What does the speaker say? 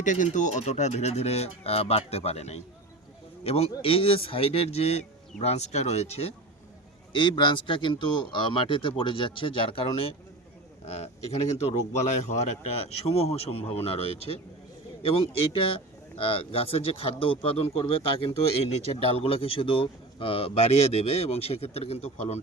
এটা কিন্তু অতটা ধীরে ধীরে বাড়তে পারে নাই। এবং এই যে সাইডের যে ব্রাঞ্চটা রয়েছে, এই ব্রাঞ্চটা কিন্তু মাটিতে পড়ে যাচ্ছে, যার কারণে এখানে কিন্তু রোগবালাই হওয়ার একটা সমূহ সম্ভাবনা রয়েছে। এবং এটা গাছের যে খাদ্য উৎপাদন করবে তা কিন্তু এই নিচের ডালগুলোকে শুধু বাড়িয়ে দেবে এবং সেক্ষেত্রে কিন্তু ফলন।